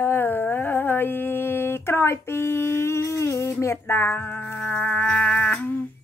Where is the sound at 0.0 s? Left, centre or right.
Left.